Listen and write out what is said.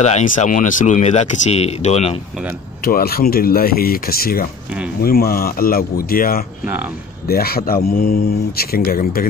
An samu wannan sulhu, me zaka ce da wannan magana? To, alhamdulillahi kasira. Mu ma Allah godiya da ya haɗa mu cikin garin birnin.